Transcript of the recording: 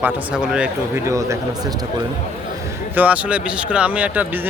পাঠা ছাগলের একটু ভিডিও দেখানোর চেষ্টা করেন। তো আসলে বিশেষ করে আমি একটা বিজনেস।